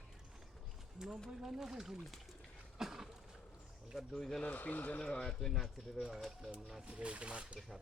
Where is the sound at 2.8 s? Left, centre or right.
Centre.